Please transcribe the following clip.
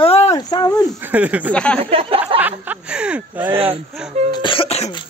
साबुन।